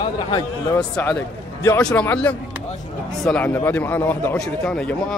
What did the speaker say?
حاضر يا حاج، الله يوسع عليك. دي عشرة معلم؟ الصلاة على النبي. هذه معانا واحدة عشرة ثانية يا جماعة.